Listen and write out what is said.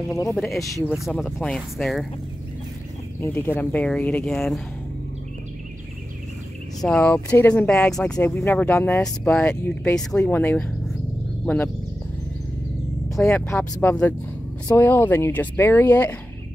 A little bit of issue with some of the plants there. Need to get them buried again. So potatoes in bags, like I said, we've never done this, but you basically, when the plant pops above the soil, then you just bury it.